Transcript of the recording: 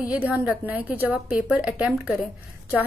ये ध्यान रखना है कि जब आप पेपर अटेम्प्ट करें, चाहे